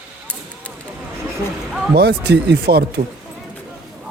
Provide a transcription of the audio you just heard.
Масті і фарту.